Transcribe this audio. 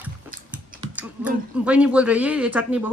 बहनी बोल रही है ये चटनी बहुत।